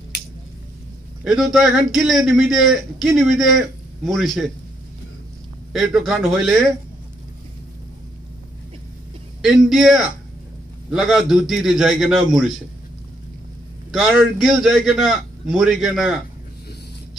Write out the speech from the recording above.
Etu tai khan kile nimite, ki nimite morise? Etu khan hoile India laga duty te jai kena morise. Kargil jai kena mori kena.